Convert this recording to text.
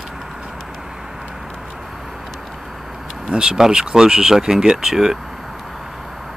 That's about as close as I can get to it.